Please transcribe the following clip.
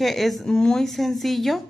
Es muy sencillo.